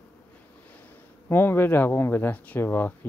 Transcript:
Vom vedea, vom vedea ce va fi.